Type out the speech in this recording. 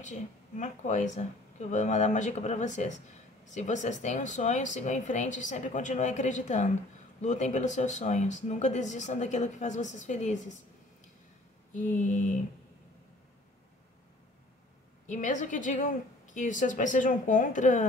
Uma coisa que eu vou mandar uma dica pra vocês. Se vocês têm um sonho, sigam em frente e sempre continuem acreditando. Lutem pelos seus sonhos. Nunca desistam daquilo que faz vocês felizes. E mesmo que digam que seus pais sejam contra